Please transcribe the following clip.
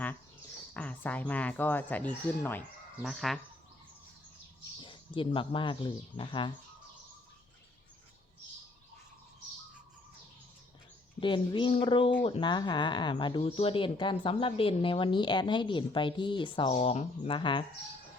สายมาก็จะดีขึ้นหน่อยนะคะ เย็นมากๆเลยนะคะ เด่นวิ่งรูดนะคะมาดูตัวเด่นกันสำหรับเด่นในวันนี้แอดให้เด่นไปที่2นะคะ